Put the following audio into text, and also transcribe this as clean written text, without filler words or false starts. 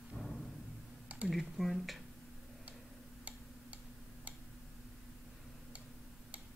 Edit point.